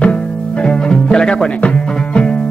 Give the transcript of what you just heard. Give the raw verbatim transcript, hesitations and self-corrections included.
Kɛlɛkɛ Kɔnɛ.